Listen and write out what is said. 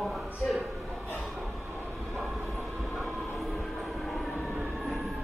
Two.